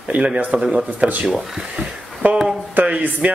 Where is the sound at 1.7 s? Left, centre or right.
Right.